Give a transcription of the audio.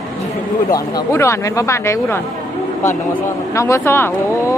อยู่อุดรครับ อุดรเป็นว่าบ้านใดอุดร บ้านหนองบัวซ้อน หนองบัวซ้อโอ้